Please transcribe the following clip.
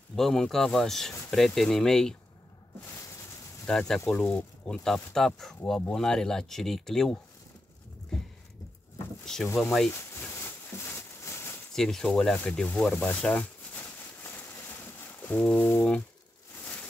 Bă, mâncavaș, prietenii mei, dați acolo un tap-tap, o abonare la Ciricliu și vă mai țin și o oleacă de vorbă așa cu.